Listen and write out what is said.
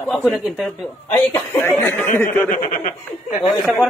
Ako nag-interview. Ay, ikaw. Oh, isa.